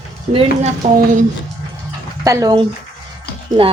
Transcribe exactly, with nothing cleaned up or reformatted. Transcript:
Meron na akong talong na.